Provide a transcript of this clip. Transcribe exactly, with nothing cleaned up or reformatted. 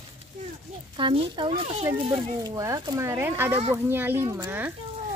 Kami taunya pas lagi berbuah, kemarin ada buahnya lima.